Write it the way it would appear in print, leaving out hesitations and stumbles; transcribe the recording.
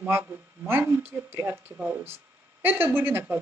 Бумагу маленькие прядки волос. Это были накладные.